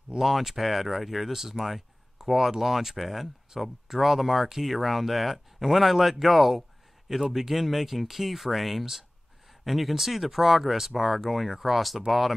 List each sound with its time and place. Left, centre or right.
0.2 s speech: centre
7.2 s speech: centre